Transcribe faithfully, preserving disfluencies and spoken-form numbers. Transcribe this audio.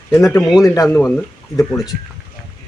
എന്നിട്ട് മൂന്നിന്റെ അന്ന് വന്ന് ഇത് പൊളിച്ചു.